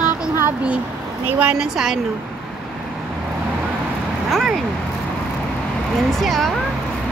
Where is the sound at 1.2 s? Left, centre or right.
Right.